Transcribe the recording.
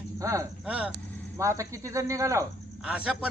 हा. हा. मग आता किती जण निघाला हो? अशा.